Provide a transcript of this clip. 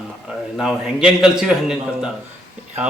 ನಾವು ಹೆಂಗೆ ಹೆಂಗೆ ಕಲ್ಸೀವಿ ಹಂಗೆ ಹಂಗೆ ಕಲ್ತಾಳೆ. ಯಾವ.